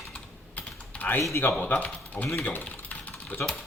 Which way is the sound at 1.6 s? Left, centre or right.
Left.